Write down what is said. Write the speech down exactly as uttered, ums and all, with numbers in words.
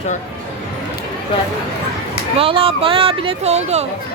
Valla bayağı bilet oldu.